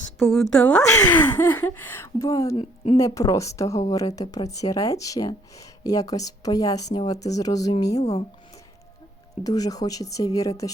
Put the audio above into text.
Сплутала, бо не просто говорити про ці речі, якось пояснювати зрозуміло. Дуже хочеться вірити,